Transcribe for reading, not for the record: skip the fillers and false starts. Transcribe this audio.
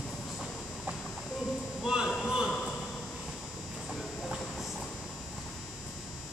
Come on, come on.